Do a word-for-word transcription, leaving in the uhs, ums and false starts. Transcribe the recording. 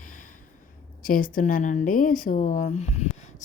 చేస్తున్నానండి. సో.